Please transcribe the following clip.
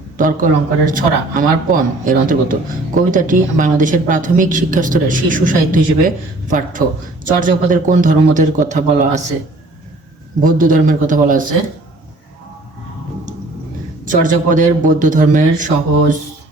তর্ক অলঙ্কারের ছড়া আমার পণ এর অন্তর্গত। কবিতাটি বাংলাদেশের প্রাথমিক শিক্ষাস্তরের শিশু সাহিত্য হিসেবে পাঠ্য। চর্যাপদের কোন ধর্মমতের কথা বলা আছে? বৌদ্ধ ধর্মের কথা বলা আছে। চর্যাপদের বৌদ্ধ ধর্মের সহজ।